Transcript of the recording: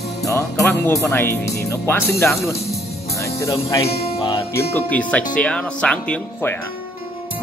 Đó, các bác mua con này thì nó quá xứng đáng luôn. Đấy, chất âm hay và tiếng cực kỳ sạch sẽ, nó sáng tiếng khỏe.